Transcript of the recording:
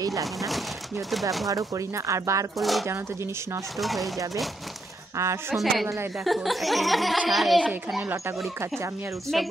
লাগে না, যেহেতু ব্যবহারও করি না। আর বার করলেই জানো তো জিনিস নষ্ট হয়ে যাবে। আর সন্ধ্যাবেলায় দেখো এসে এখানে লটাগড়ি খাচ্ছে, আমি আর উৎসব।